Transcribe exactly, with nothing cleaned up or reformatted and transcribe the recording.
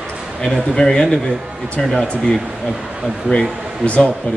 And at the very end of it, it turned out to be a, a, a great result, but.